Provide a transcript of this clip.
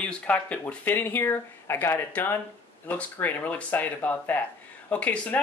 Used cockpit would fit in here. I got it done. It looks great. I'm really excited about that. Okay, so now